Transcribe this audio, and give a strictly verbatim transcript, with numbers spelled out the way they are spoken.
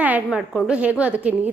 Add ಮಾಡಿಕೊಂಡು ಹೇಗೋ ಅದಕ್ಕೆ ನೀರು.